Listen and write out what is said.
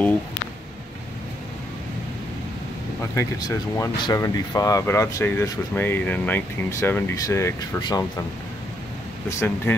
I think it says 175, but I'd say this was made in 1976 for something. The